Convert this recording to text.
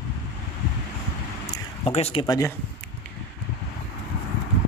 Oke, skip aja.